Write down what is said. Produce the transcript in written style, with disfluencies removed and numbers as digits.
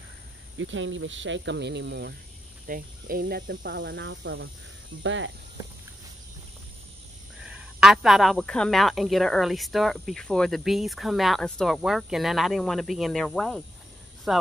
You can't even shake them anymore. They ain't nothing falling off of them. But I thought I would come out and get an early start before the bees come out and start working, and I didn't want to be in their way. So